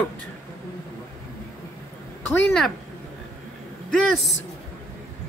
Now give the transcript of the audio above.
Clean that. This.